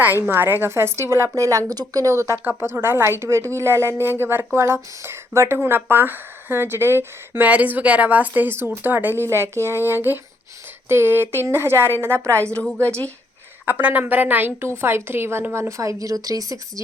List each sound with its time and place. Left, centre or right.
0.3 s a woman's voice: right
13.7 s a woman's voice: right